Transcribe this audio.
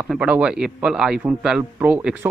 में पड़ा हुआ Apple iPhone 12 Pro।